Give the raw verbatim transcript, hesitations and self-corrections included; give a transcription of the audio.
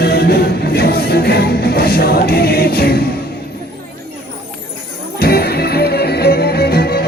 Göz döken başa birikim.